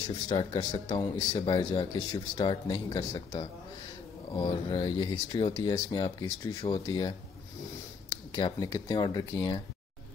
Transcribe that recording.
Shift start कर सकता हूँ, इससे बाहर जाके शिफ्ट स्टार्ट नहीं कर सकता। और ये हिस्ट्री होती है, इसमें आपकी हिस्ट्री शो होती है कि आपने कितने ऑर्डर किए हैं।